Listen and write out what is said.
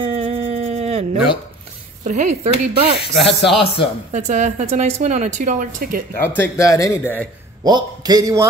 Nope. But hey, 30 bucks. That's awesome. That's a nice win on a $2 ticket. I'll take that any day. Well, Katie won.